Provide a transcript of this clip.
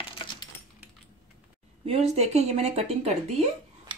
Viewers देखें, ये मैंने कटिंग कर दी है।